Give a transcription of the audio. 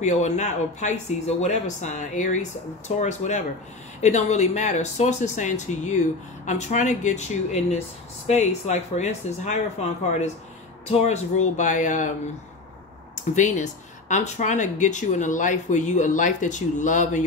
Or not, or Pisces, or whatever sign, Aries, Taurus, whatever. It don't really matter. Source is saying to you, I'm trying to get you in this space. Like, for instance, Hierophant card is Taurus ruled by Venus. I'm trying to get you in a life where you, a life that you love and